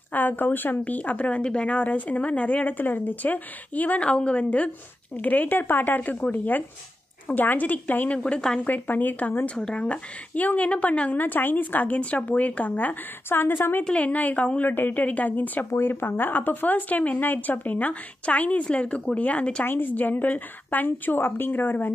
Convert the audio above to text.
கௌஷம்பி, அப்புறம் வந்து பெனாரஸ், இந்த மாதிரி நிறைய இடத்துல இருந்துச்சு. ஈவன் அவங்க வந்து கிரேட்டர் பார்ட்டாக இருக்கக்கூடிய கேஞ்சடிக் பிளைனை கூட கான்குவேட் பண்ணியிருக்காங்கன்னு சொல்கிறாங்க. இவங்க என்ன பண்ணாங்கன்னா சைனீஸ்க்கு அகேன்ஸ்டாக போயிருக்காங்க. ஸோ அந்த சமயத்தில் என்ன ஆயிருக்கு, அவங்களோட டெரிட்டரிக்கு அகேன்ஸ்டாக போயிருப்பாங்க. அப்போ ஃபர்ஸ்ட் டைம் என்ன ஆயிடுச்சு அப்படின்னா சைனீஸில் இருக்கக்கூடிய அந்த சைனீஸ் ஜென்ரல் பஞ்சோ அப்படிங்கிறவர் வந்து